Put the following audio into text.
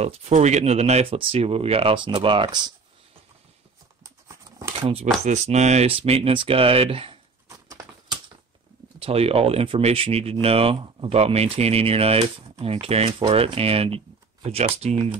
Before we get into the knife, let's see what we got else in the box. Comes with this nice maintenance guide. Tell you all the information you need to know about maintaining your knife and caring for it and adjusting.